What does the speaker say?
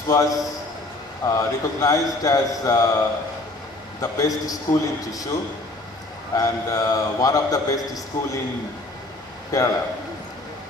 Was recognized as the best school in Thrissur and one of the best school in Kerala.